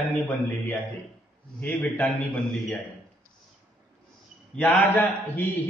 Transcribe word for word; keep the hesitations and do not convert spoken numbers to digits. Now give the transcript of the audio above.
बनलेली आहे, हे विटांनी बनलेली आहे. या ज्या ही.